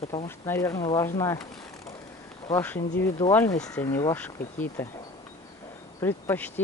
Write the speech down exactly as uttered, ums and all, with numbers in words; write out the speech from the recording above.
Потому что, наверное, важна ваша индивидуальность, а не ваши какие-то предпочтения.